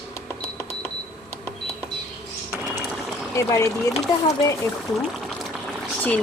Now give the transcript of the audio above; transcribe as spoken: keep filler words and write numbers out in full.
এবারে দিয়ে দিতে হবে একটু চিনি।